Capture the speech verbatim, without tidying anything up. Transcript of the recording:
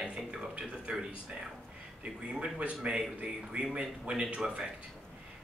I think they're up to the thirties now. The agreement was made, the agreement went into effect.